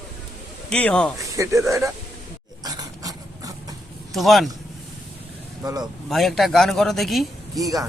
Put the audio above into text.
কি? হ্যাঁ। কেটে দেয় না। তুফান। বলো। ভাই, একটা গান করো দেখি। কি গান?